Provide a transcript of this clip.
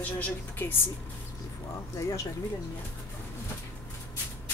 J'ai un joli bouquet ici. Vous pouvez voir. D'ailleurs, je vais allumer la lumière.